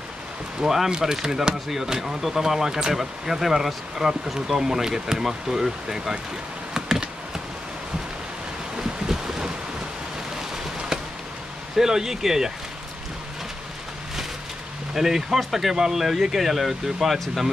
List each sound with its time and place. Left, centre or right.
0.6 s speech: centre
6.7 s computer keyboard: centre
8.7 s boat: centre
10.5 s a sound: centre
11.7 s speech: centre
15.0 s speech: centre